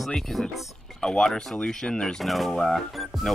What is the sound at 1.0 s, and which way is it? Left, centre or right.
Speech, centre.